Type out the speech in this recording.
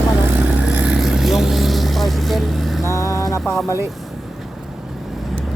Ano, yung tricycle na napakamali.